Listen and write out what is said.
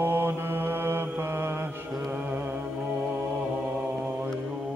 Bæsje.